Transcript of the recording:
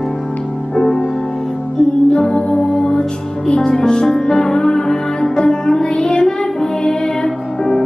Ночь и тишина, данные навек.